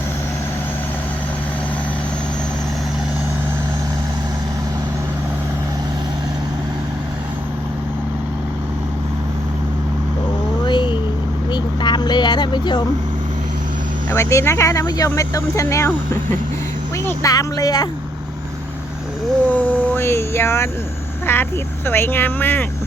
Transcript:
โอ้ย วิ่งตามเรือท่านผู้ชม สวัสดีนะคะท่านผู้ชมแม่ตุ้ม Channel วิ่งตามเรือ โอ้ยย้อนพระอาทิตย์สวยงามมาก